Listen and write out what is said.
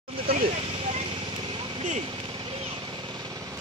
தொங்கு.